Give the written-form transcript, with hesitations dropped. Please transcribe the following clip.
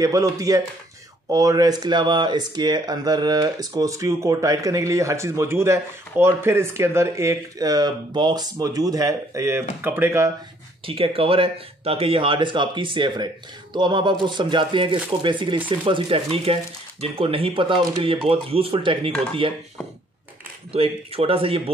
Cable होती है और इसके अलावा इसके अंदर इसको स्क्रू को टाइट करने के लिए हर चीज़ मौजूद है। और फिर इसके अंदर एक बॉक्स मौजूद है, ये कपड़े का, ठीक है, कवर है, ताकि ये हार्ड डिस्क आपकी सेफ रहे। तो अब हम आपको समझाते हैं कि इसको बेसिकली सिंपल सी टेक्निक है, जिनको नहीं पता उनके लिए बहुत यूज़फुल टेक्निक होती है। तो एक छोटा सा ये।